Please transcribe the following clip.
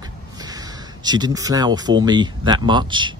She didn't flower for me that much.